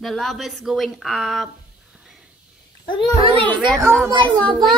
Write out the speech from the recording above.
The lava is going up. Oh, the red lava is going